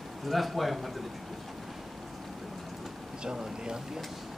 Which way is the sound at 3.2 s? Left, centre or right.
Centre.